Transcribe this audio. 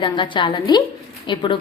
విధంగా చాలండి. ఇప్పుడు.